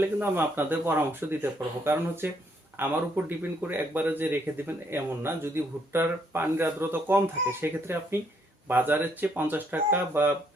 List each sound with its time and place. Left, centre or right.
0.0 s speech: right